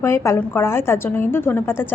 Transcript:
পালন করা হয়, তার জন্য কিন্তু ধনেপাতা।